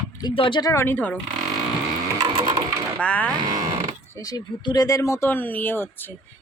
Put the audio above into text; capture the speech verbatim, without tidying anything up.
এই দরজাটা রনি ধরো। বাবা, সে সেই ভুতুরেদের মতন ইয়ে হচ্ছে।